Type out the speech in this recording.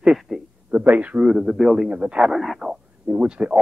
50, the base root of the building of the tabernacle in which the